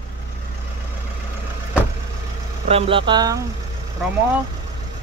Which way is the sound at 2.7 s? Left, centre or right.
Centre.